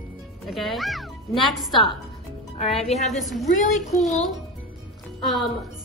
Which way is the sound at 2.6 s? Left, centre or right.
Left.